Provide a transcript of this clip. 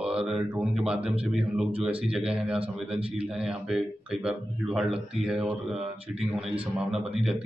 और ड्रोन के माध्यम से भी हम लोग जो ऐसी जगह हैं जहाँ संवेदनशील हैं, यहाँ पे कई बार भीड़ भाड़ लगती है और चीटिंग होने की संभावना बनी रहती है।